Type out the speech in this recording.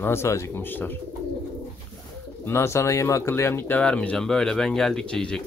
Nasıl acıkmışlar. Bundan sonra yemi akıllı yemlikle vermeyeceğim. Böyle ben geldikçe yiyecek.